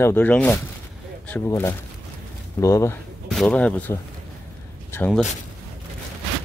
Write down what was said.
我都扔了，吃不过来。萝卜，萝卜还不错，橙子。